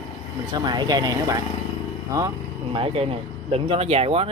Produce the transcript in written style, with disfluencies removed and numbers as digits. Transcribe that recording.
Mình sẽ mài cái cây này các bạn. Đó, mình mài cái cây này, đừng cho nó dài quá.